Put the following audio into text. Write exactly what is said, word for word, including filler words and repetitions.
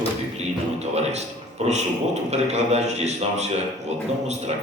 Біблійного товариства. Про суботу перекладач дізнався в одному з трактатів.